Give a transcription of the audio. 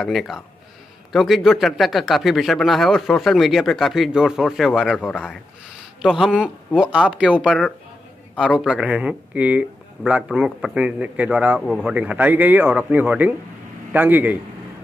लगने का, क्योंकि जो चर्चा का काफ़ी विषय बना है और सोशल मीडिया पे काफ़ी जोर शोर से वायरल हो रहा है। तो हम वो आपके ऊपर आरोप लग रहे हैं कि ब्लॉक प्रमुख प्रतिनिधि के द्वारा वो होर्डिंग हटाई गई और अपनी होर्डिंग टांगी गई।